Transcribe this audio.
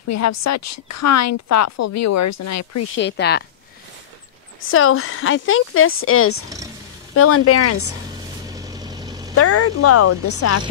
We have such kind, thoughtful viewers, and I appreciate that. So I think this is Bill and Baron's third load this afternoon.